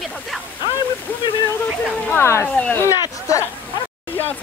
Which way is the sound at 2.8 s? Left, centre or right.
Left.